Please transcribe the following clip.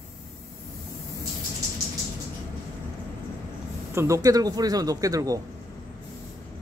좀 높게 들고 뿌리세요. 높게 들고.